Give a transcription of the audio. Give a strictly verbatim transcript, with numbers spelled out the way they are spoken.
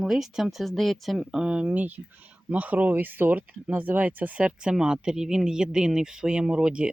Листям це, здається, мій махровий сорт, називається «Серце матері». Він єдиний в своєму роді.